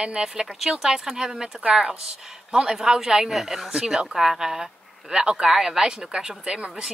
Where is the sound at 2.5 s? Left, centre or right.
Centre.